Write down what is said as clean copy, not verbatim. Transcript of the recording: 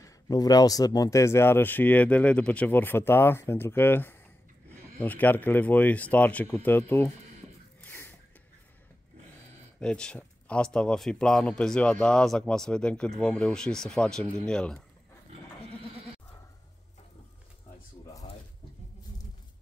Nu vreau să montez iarăși și iedele după ce vor făta, pentru că nu știu chiar că le voi stoarce cu tătul. Deci asta va fi planul pe ziua de azi. Acum să vedem cât vom reuși să facem din el. Hai, sura, hai.